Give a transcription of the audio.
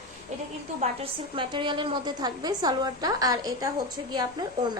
এটা কিন্তু butter silk ম্যাটেরিয়ালের মধ্যে থাকবে সালোয়ারটা। আর এটা হচ্ছে গিয়ে আপনার ওড়না।